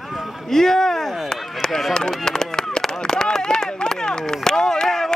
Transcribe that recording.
Je! To je ono! To je.